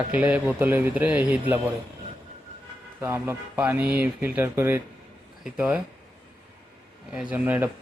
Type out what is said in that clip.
রাখলে বোতলের ভিতরে হিদলা পড়ে, তো আমরা পানি ফিল্টার করে খাইতে হয়, এই জন্য এটা।